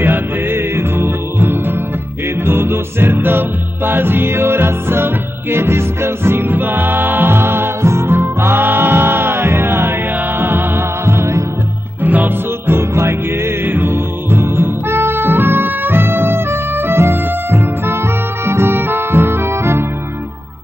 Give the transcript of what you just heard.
Boiadeiro. E todo o sertão fazia oração que descanse em paz. Ai, ai, ai, nosso companheiro.